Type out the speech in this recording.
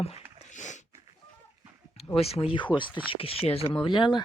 Ось мої хосточки, що я замовляла.